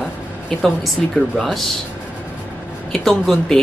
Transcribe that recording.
Itong slicker brush, itong gunting.